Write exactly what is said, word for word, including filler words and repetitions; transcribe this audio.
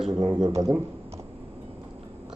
Yazıldığını görmedim.